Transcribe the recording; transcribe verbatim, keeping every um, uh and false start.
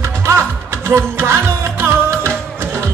Ah, Yorùbá ló kàn.